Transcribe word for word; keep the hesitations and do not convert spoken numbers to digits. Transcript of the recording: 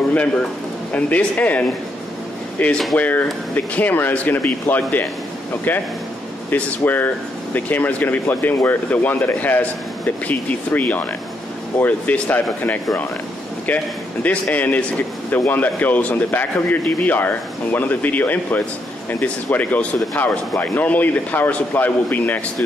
Remember, and this end is where the camera is gonna be plugged in, okay? This is where the camera is gonna be plugged in, where the one that it has the P T three on it, or this type of connector on it, okay? And this end is the one that goes on the back of your D V R, on one of the video inputs, and this is what it goes to the power supply. Normally, the power supply will be next to